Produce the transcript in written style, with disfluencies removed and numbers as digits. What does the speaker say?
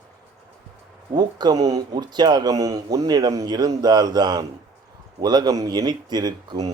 ஊக்கமும் உற்சாகமும் உன்னிடம் இருந்தால்தான் உலகம் இனித்திருக்கும்.